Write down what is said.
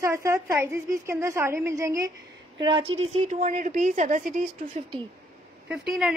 साथ साथ साइजेस भी इसके अंदर सारे मिल जाएंगे। Karachi DC 200 rupees, other cities 250, 1500।